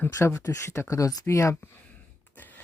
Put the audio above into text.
Ten przewód już się tak rozwija.